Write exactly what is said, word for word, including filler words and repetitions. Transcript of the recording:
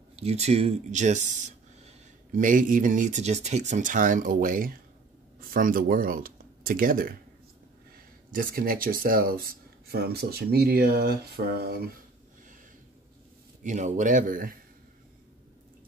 You two just may even need to just take some time away from the world together. Disconnect yourselves from social media, from, you know, whatever.